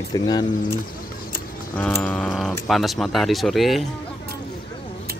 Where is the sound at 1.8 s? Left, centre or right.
Centre.